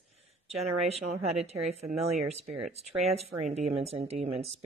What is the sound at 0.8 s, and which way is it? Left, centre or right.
Speech, right.